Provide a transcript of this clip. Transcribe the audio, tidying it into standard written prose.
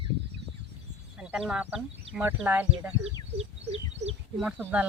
आणि त्यांना आपण मठ लावले, मठ सुद्धा.